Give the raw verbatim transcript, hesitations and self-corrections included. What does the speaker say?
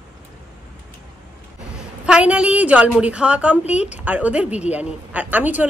Finally জলমুড়ি খাওয়া complete, আর ওদের বিরিয়ানি, আর আমি চলে।